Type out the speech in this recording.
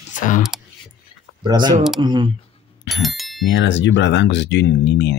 Sawa. Brother. So, Mi hata sijui brother yangu, sijui ni nini.